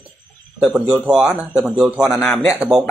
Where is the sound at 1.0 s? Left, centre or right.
Centre.